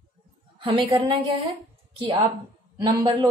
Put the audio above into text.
हमें करना क्या है कि आप नंबर लो।